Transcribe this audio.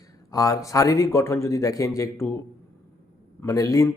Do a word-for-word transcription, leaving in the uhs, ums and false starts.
আর শারীরিক গঠন যদি দেখেন যে একটু মানে লিন।